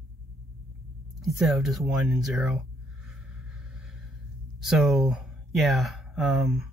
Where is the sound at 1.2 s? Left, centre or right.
Centre.